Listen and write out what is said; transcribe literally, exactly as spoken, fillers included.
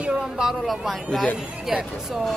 Your own bottle of wine, right? We did. Yeah. So.